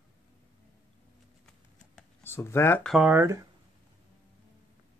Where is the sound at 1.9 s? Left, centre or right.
Centre.